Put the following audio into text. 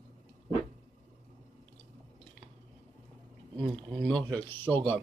Milkshake's so good.